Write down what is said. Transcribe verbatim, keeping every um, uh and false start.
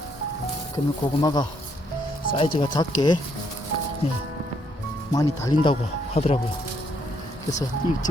그러면 고구마가 사이즈가 작게, 예, 많이 달린다고 하더라고요. 그래서 이